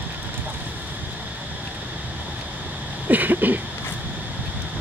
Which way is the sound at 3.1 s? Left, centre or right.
Right.